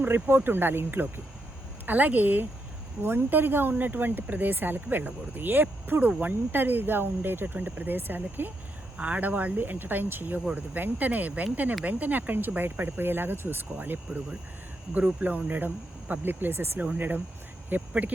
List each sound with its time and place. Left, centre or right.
0.0 s speech: right